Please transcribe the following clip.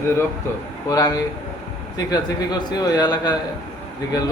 রক্ত। পরে আমি চিকরা চিকরি করছি ওই এলাকায় দিকে।